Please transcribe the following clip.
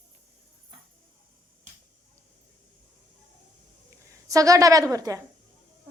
सगळं डब्यात भरत्या.